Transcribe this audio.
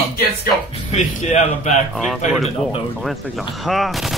Vilken skott! Vilken jävla backflip han Ja, så var det gjorde när han dog. bakom mig såklart. Ha!